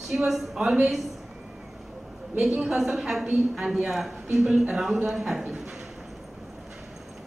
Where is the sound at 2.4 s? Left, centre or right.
Centre.